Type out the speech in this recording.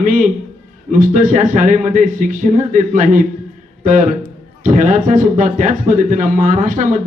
आम्ही नुसतंच या शाळेमध्ये शिक्षणच देत नाहीत, तर खेळाचा सुद्धा त्याच पद्धतीनं महाराष्ट्रामध्ये.